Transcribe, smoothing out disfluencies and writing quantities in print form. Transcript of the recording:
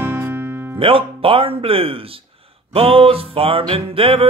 Milk Barn Blues, Moe's Farm Endeavor.